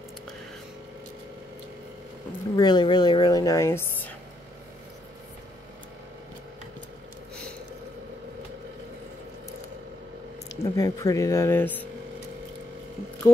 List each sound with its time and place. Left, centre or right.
2.5 s a woman's voice: centre
10.5 s a woman's voice: centre